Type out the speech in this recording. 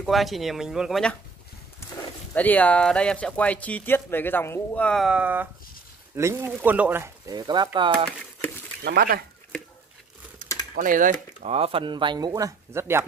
Các anh chị nhìn mình luôn các bác nhá. Đấy thì đây em sẽ quay chi tiết về cái dòng mũ lính, mũ quân đội này để các bác nắm bắt này. Con này đây, đó, phần vành mũ này rất đẹp.